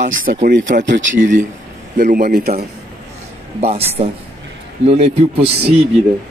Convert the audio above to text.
Basta con i fratricidi dell'umanità. Basta. Non è più possibile.